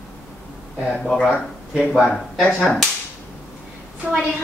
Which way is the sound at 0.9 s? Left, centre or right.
Centre.